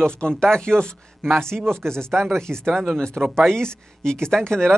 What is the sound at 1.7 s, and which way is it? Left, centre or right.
Speech, right.